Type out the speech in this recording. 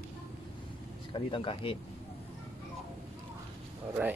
Sekali tangkap head. Alright.